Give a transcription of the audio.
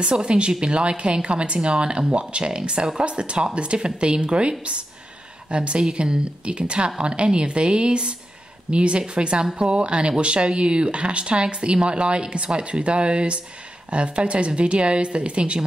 The sort of things you've been liking, commenting on and watching. So across the top, there's different theme groups. So you can tap on any of these, music, for example, and it will show you hashtags that you might like. You can swipe through those, photos and videos, that things you